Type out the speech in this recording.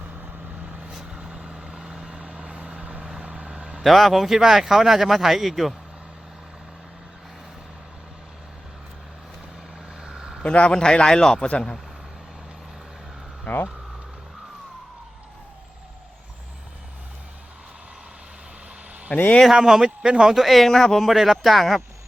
แต่ว่าผมคิดว่าเขาน่าจะมาไถอีกอยู่ เพิ่นว่าเพิ่นไถหลายรอบว่าซั่นครับ เอา อันนี้ทำของเป็นของตัวเองนะครับ ผมไม่ได้รับจ้างครับ